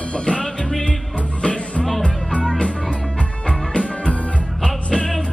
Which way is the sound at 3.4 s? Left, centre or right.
Left.